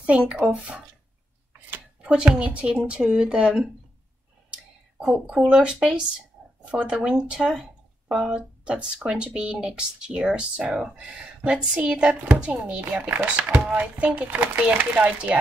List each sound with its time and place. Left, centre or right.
0.0 s speech: centre
2.2 s speech: centre
5.1 s speech: right
15.0 s speech: centre